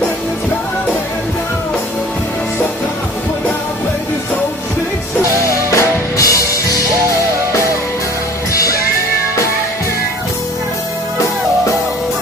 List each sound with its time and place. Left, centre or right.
5.7 s music: left